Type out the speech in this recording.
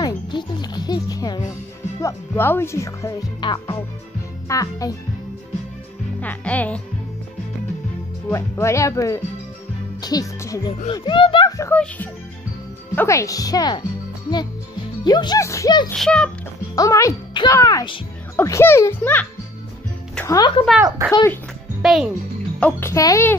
This is his channel. What is curse at a whatever kids channel. Okay, shut. You just said shut. Oh my gosh. Okay, let's not talk about cursed things. Okay?